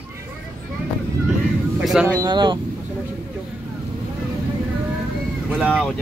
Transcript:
Isang ano. Wala ako dyan.